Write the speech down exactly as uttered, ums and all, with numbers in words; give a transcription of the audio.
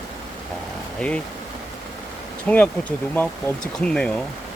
아, 이 청양고추도 막 엄청 컸네요.